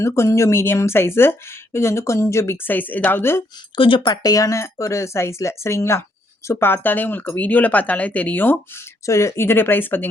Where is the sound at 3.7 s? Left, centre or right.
Left.